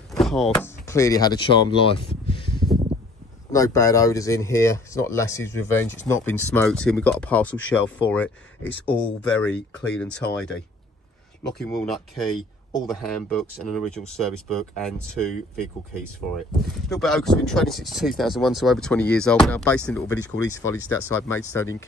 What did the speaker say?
Car's clearly had a charmed life. No bad odours in here. It's not Lassie's Revenge. It's not been smoked in. We've got a parcel shelf for it. It's all very clean and tidy. Locking wheel nut key, all the handbooks and an original service book and two vehicle keys for it. Little bit Oak has been trading since 2001, so over 20 years old now, based in a little village called East Folly, just outside Maidstone in